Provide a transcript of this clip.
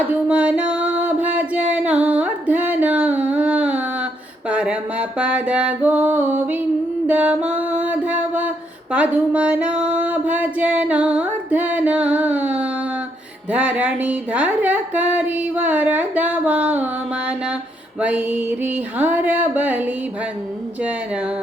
Padumanabha Janardhana paramapada Govinda Madhava Padumanabha Janardhana ಧರಣಿಧರ ಕರಿವರದ Vamana ವೈರಿಹರ ಬಲಿಭಂಜನ.